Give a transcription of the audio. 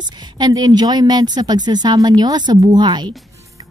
and enjoyment sa pagsasama nyo sa buhay.